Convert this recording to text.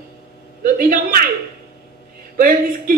Não diga um ai. Pois ele disse que